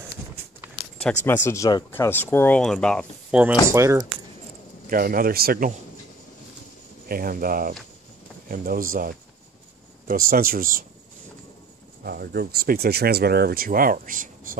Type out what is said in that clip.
Text message, I caught a squirrel, and about 4 minutes later, got another signal. And those sensors go speak to the transmitter every 2 hours. So.